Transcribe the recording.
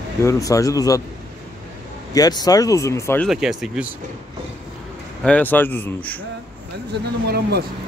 Diyorum sacı da uzat. Gerçi saç da uzunmuş. Sacı da kestik biz. He, saç da uzunmuş. Benim senden numaram var.